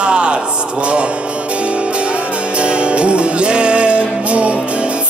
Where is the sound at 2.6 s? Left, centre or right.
Right.